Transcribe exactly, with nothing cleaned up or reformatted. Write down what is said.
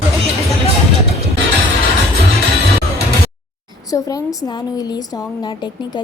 So friends, ನಾನು ಇಲ್ಲಿ ಸಾಂಗ್ನ technical.